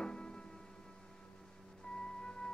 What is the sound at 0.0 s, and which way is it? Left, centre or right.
Music, left.